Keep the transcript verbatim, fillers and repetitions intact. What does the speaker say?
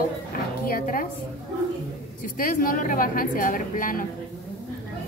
Aquí atrás. Si ustedes no lo rebajan, se va a ver plano.